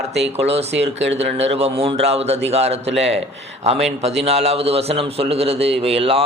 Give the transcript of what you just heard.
வார்த்தை கொலோசியருக்கு எழுதின நிருபம் 3வது அதிகாரத்தில் ஆமென் 14வது வசனம் சொல்லுகிறது, இவை எல்லா